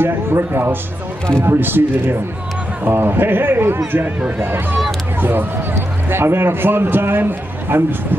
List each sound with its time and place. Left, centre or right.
0.0 s a man's voice: right